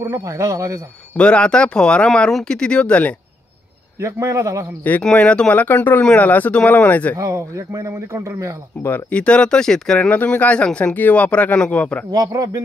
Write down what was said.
पूर्ण फायदा झाला त्याचा. बरं, आता फवारा मारून किती दिवस झाले? एक महिना झाला समजा. एक महिना तुम्हाला कंट्रोल मिळाला असं तुम्हाला म्हणायचं आहे? हो, एक महिन्यामध्ये कंट्रोल मिळाला. बरं, इतरत्र शेतकऱ्यांना तुम्ही काय सांगसान की वापरा का नको वापरा? वापरा.